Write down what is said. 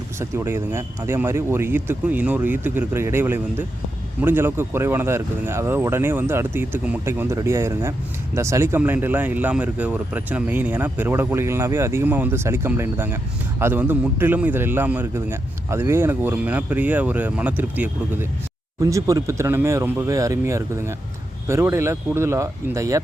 சக்தி உடையதுங்க. அதே மாதிரி ஒரு ஈத்துக்கும் இன்னொரு ஈத்துக்கும் இருக்கிற இடைவெளி வந்து முடிஞ்ச அளவுக்கு குறைவானதாக இருக்குதுங்க. அதாவது உடனே வந்து அடுத்த ஈத்துக்கு முட்டைக்கு வந்து ரெடி ஆயிருங்க. இந்த சளி கம்ப்ளைண்ட் எல்லாம் இல்லாமல் இருக்க ஒரு பிரச்சனை மெயின். ஏன்னா பெருவடை கோழிகள்னாவே அதிகமாக வந்து சளி கம்ப்ளைண்ட் தாங்க. அது வந்து முற்றிலும் இதில் இல்லாமல் இருக்குதுங்க. அதுவே எனக்கு ஒரு மிகப்பெரிய ஒரு மன திருப்தியை கொடுக்குது. குஞ்சு பொரிப்பு திறனுமே ரொம்பவே அருமையாக இருக்குதுங்க. பெருவடையில் கூடுதலாக இந்த.